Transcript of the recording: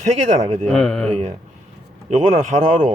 세 개잖아, 그죠? 네. 여기. 요거는 하루하루.